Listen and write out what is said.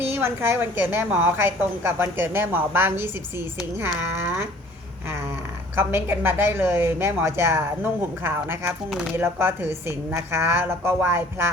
นี้วันคล้ายวันเกิดแม่หมอใครตรงกับวันเกิดแม่หมอบ้าง 24 สิงหา คอมเมนต์กันมาได้เลย แม่หมอจะนุ่งห่มขาวนะคะพรุ่งนี้แล้วก็ถือศีลนะคะ แล้วก็ไหว้พระ